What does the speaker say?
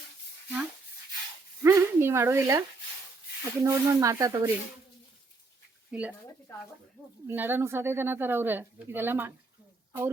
ಹಾಂ ಹಾಂ, ನೀವು ಮಾಡೋದಿಲ್ಲ. ಆಕಿ ನೋಡಿ ನೋಡಿ ಮಾಡ್ತಾ ತಗೋರಿ. ಇಲ್ಲ, ನಡನು ಸತೈತೆ ಅನ್ನತ್ತಾರ ಅವ್ರು. ಇದೆಲ್ಲ ಅವ್ರು.